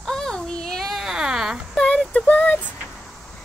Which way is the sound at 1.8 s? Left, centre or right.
Centre.